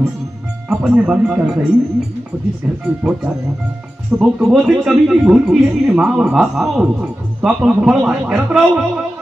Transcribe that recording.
अपन ने बंद कर दी और जिस घर कोई पहुंचा रहे तो वो दिन कभी नहीं भूलती है अपने माँ और बाप को। तो अपन को बड़वा करत रहो।